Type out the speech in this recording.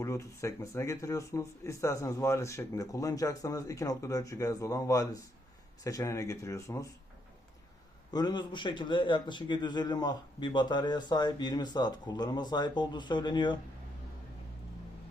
Bluetooth sekmesine getiriyorsunuz. İsterseniz wireless şeklinde kullanacaksanız 2.4 GHz olan wireless seçeneğine getiriyorsunuz. Ürünümüz bu şekilde, yaklaşık 750 mAh bir bataryaya sahip, 20 saat kullanıma sahip olduğu söyleniyor.